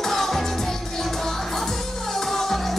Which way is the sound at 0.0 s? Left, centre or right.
Centre.